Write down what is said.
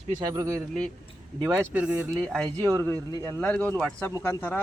SP ಸಾಹೇಬ್ರಿಗೂ ಇರಲಿ, DYSPರಿಗೂ ಇರಲಿ, IG ಅವ್ರಿಗೂ ಇರಲಿ, ಎಲ್ಲರಿಗೂ ಒಂದು ವಾಟ್ಸಪ್ ಮುಖಾಂತರ.